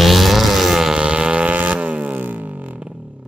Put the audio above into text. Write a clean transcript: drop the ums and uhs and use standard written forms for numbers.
(no speech)